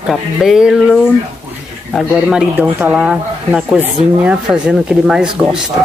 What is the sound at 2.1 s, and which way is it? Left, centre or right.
Speech, centre.